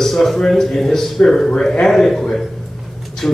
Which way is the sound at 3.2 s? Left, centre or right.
Centre.